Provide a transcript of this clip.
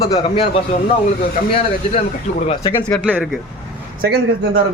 கம்மியான காசு வரணும்னா உங்களுக்கு கம்மியான பட்ஜெட்டில் நம்ம கட்டில் கொடுக்கலாம். செகண்ட்ஸ் கட்டிலே இருக்குது. செகண்ட்ஸ் கட்டில் இருந்தால்.